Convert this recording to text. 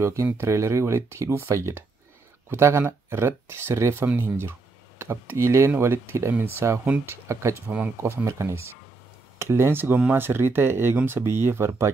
Yookiin tireelarii walitti hidhuuf fayyada. Kutaa kana irratti sirreeffamni hin jiru. Qabxiileen walitti hidhaminsaa hundi akka cufaman qofa mirkaneessi. Qilleensi gommaa sirrii ta'e eegumsa biyyeef barbaachisaadha.